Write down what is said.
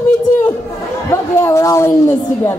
Me too. Fuck yeah, we're all in this together.